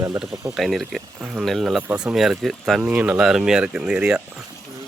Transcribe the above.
அந்த பக்கம் கழனி இருக்குது. நெல் நல்லா பசுமையாக இருக்குது. தண்ணியும் நல்லா அருமையாக இருக்குது இந்த ஏரியா.